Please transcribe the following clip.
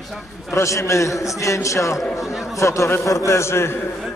Prosimy zdjęcia, fotoreporterzy.